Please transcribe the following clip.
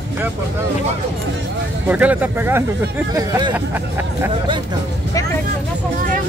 ¿Por qué le está pegando?